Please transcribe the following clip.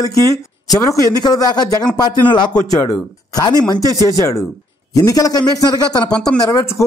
చివరకు ఎన్నికల దాకా జగన్ పార్టీని లాక్కొచ్చాడు. కానీ మంచే చేశాడు. ఎన్నికల కమిషనర్గా తన పంతం నెరవేర్చుకో.